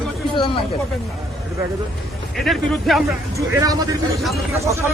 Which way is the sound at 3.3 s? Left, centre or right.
Centre.